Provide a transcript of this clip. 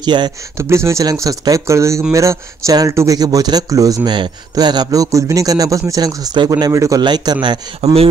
किया है तो प्लीज़ मेरे चैनल को सब्सक्राइब कर दो, क्योंकि मेरा चैनल 2K के बहुत ज़्यादा क्लोज में है। तो यार आप लोगों को कुछ भी नहीं करना है, बस मेरे चैनल को सब्सक्राइब करना है, वीडियो को लाइक करना है और मेरी।